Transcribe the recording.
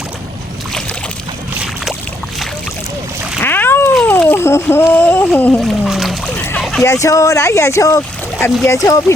เอ้า อย่าโชว์นะ อย่าโชว์ อย่าโชว์พี่